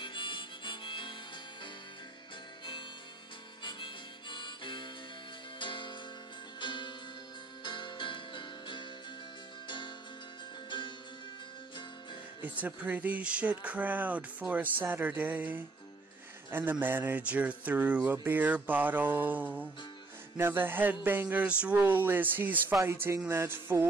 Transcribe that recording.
It's a pretty shit crowd for a Saturday, and the manager threw a beer bottle. Now the headbanger's rule is he's fighting that fool.